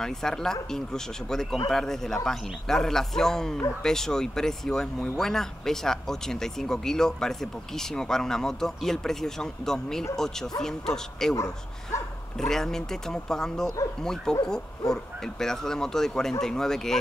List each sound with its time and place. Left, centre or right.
0.0 s speech: centre
11.3 s speech: left
12.4 s speech: centre